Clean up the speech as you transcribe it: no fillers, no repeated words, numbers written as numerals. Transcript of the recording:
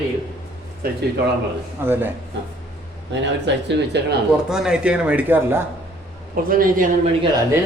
തയ്ച്ച് വെച്ചോളാൻ പറഞ്ഞു. അതല്ലേ? ആ, അങ്ങനെ അവർ തയ്ച്ച് വെച്ചേക്കണതാണ്. പുറത്തുനിന്ന് നൈറ്റി അങ്ങനെ മേടിക്കാറില്ല? പുറത്തുനിന്ന് നൈറ്റി അങ്ങനെ മേടിക്കാറില്ല. അല്ലേ?